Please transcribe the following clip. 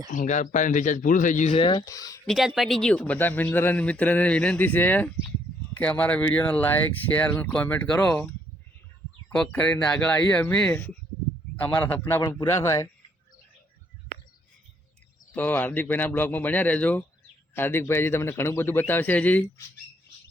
ગારપાની recharge પૂરું થઈ ગયું છે. રિચાર્જ પટી ગયું. બધા મિત્રને વિનંતી છે કે અમારા વિડીયોને લાઈક, શેર અને કોમેન્ટ કરો. કોક કરીને આગળ આવીએ અમે, અમારા સપના પણ પૂરા થાય. તો હાર્દિકભાઈના બ્લોગમાં બન્યા રહેજો. હાર્દિકભાઈ હજી તમને ઘણું બધું બતાવશે હજી.